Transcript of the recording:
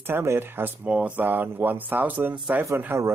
Template has more than 1,700